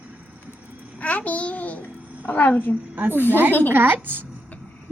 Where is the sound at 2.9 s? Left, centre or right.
Right.